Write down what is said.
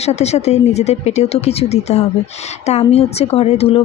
সাথে সাথে নিজেদের পেটেও তো কিছু দিতে হবে। তা আমি হচ্ছে ঘরে ধুলো।